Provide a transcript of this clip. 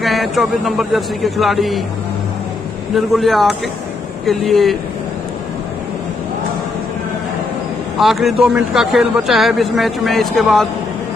गए हैं 24 number Jersey के खिलाड़ी निर्गुलिया के लिए। आखिरी 2 मिनट का खेल बचा है इस मैच में। इसके बाद।